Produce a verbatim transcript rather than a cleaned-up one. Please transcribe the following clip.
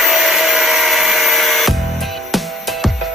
(no speech)